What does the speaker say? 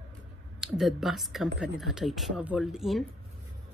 The bus company that I traveled in.